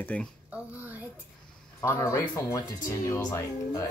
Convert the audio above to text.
Anything. A lot. On a rate from 1 to 10, it was like